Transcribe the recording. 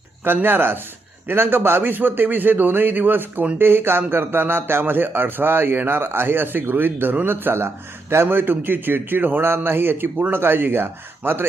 कन्या रास. दिनांक 22 व 23 हे दोनही दिवस कोणतेही काम करताना त्यामध्ये अडथळा येणार आहे असे गृहीत धरूनच चाला. त्यामुळे तुमची चिडचिड होणार नाही याची पूर्ण काळजी घ्या. मात्र.